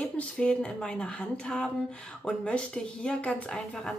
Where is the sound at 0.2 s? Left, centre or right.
Centre.